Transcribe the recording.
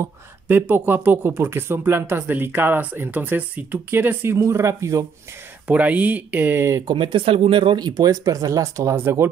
Ve poco a poco porque son plantas delicadas. Entonces, si tú quieres ir muy rápido, por ahí cometes algún error y puedes perderlas todas de golpe.